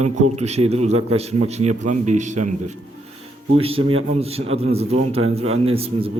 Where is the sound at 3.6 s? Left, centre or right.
Right.